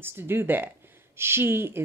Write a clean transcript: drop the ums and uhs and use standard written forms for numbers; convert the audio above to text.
To do that. She